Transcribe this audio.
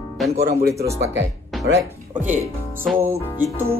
Dan korang boleh terus pakai. Alright. Okay, so itu.